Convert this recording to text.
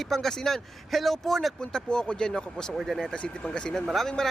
Pangasinan. Hello po, nagpunta po ako dyan ako po sa Urdaneta City, Pangasinan. Maraming maraming